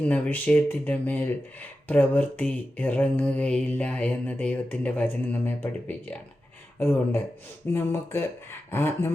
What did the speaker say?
വിഷയത്തിന്റെ മേൽ പ്രവൃത്തി ഇറങ്ങുകയില്ല എന്ന് ദൈവത്തിന്റെ വചനം നമ്മെ പഠിപ്പിക്കുകയാണ്. അതുകൊണ്ട് നമുക്ക്.